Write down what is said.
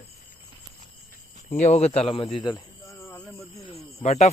ಹಿಂಗೆ ಹೋಗುತ್ತಲ್ಲ ಮಧ್ಯದಲ್ಲಿ. ಬಟರ್.